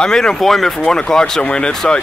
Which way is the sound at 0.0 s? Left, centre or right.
Centre.